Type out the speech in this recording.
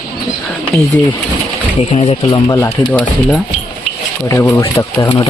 এই যে এখানে যে একটা লম্বা লাঠি দেওয়া ছিল, ওটার উপর বসে থাকতো, এখন ওটা।